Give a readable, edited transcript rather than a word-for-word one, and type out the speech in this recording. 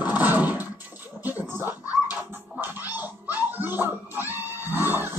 Get inside.